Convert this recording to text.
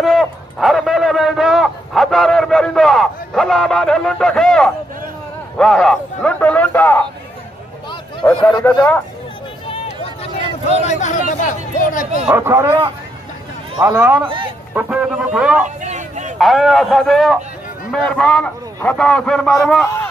هر ميلي ۾ ايندو آ، هزارين روپيا ڏيندو آ. سلام آ لنڊ کي. واه واه لنڊ لنڊ آ. هوشياري ڪجا. هوشياري پهلوان عبيد ٻگهيو ۽ اسان جو مهربان صدا حسين معروف.